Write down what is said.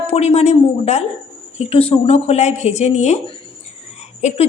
পরিমাণে মুগ ডাল একটু শুকনো খোলায় ভেজে নিয়ে একটু।